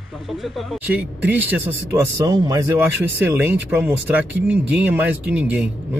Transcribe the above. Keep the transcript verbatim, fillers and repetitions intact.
Só que você tá falando. Achei triste essa situação, mas eu acho excelente para mostrar que ninguém é mais do que ninguém. Não.